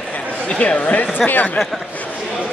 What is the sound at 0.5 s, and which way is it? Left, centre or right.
Speech, left.